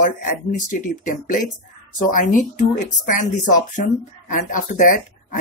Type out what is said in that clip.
Administrative templates. So I need to expand this option, and after that I